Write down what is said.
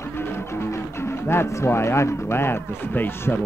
That's why I'm glad the space shuttle.